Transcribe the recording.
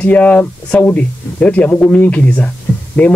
Ya Saudi nayo teyamugumiikiriza.